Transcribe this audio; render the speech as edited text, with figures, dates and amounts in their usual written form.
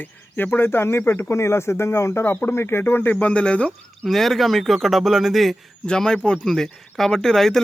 ఎప్పుడైతే అన్నీ పెట్టుకుని ఇలా సిద్ధంగా ఉంటారో అప్పుడు మీకు ఎటువంటి ఇబ్బంది లేదు, నేరుగా మీకు యొక్క డబ్బులు అనేది జమ అయిపోతుంది. కాబట్టి రైతులు.